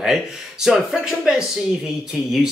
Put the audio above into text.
Hey? So a friction-based CVT.